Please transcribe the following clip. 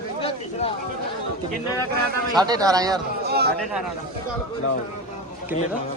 کنے دا کراتا بائی؟ 18,500 دا۔ 18.5 دا۔ لو۔ کنے دا؟